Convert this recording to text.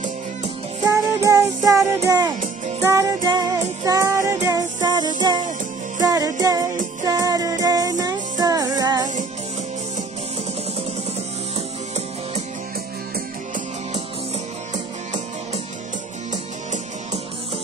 Saturday, Saturday, Saturday, Saturday, Saturday, Saturday, Saturday night's alright.